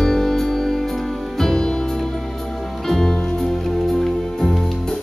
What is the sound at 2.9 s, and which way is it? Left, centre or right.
Music, centre.